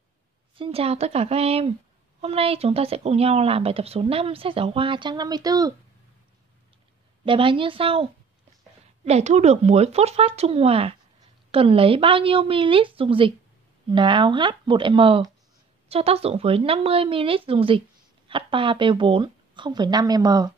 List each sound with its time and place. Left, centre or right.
0.6 s speech: right
7.2 s a woman's voice: centre